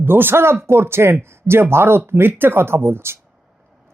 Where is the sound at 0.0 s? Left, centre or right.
Right.